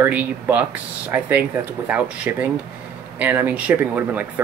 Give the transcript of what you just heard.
30 bucks, I think. That's without shipping. And I mean, shipping would have been like